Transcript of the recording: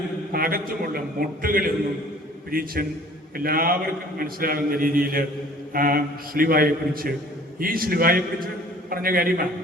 അകത്തുമുള്ള മുട്ടുകളെന്നും പ്രീച്ചൻ എല്ലാവർക്കും മനസ്സിലാകുന്ന രീതിയിൽ ആ സ്ലീവായെക്കുറിച്ച്, ഈ സ്ലീവായെക്കുറിച്ച് പറഞ്ഞ കാര്യമാണ്.